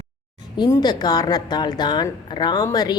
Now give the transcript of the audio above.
இந்த காரணத்தால் தான் ராமரின்.